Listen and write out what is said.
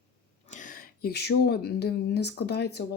Якщо не складається у вас.